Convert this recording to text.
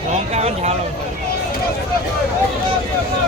লঙ্কা এখন ঝাল হবে।